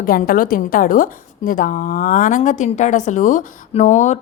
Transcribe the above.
గంటలో తింటాడు, నిదానంగా తింటాడు. అసలు.